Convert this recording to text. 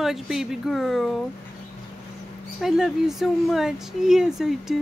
Much, baby girl. I love you so much. Yes, I do.